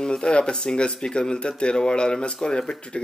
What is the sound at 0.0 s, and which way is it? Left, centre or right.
Speech, left.